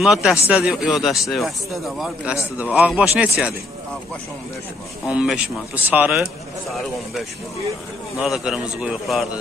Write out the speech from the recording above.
Bunlar dəstədir, yox, dəstə yox. Dəstə də var. Dəstə də var. Ağbaş neçədir? Ağbaş 15 manat. 15 manat. Bu sarı? Sarı 15 manat. Bunlar da qırmızı quyruqlardır.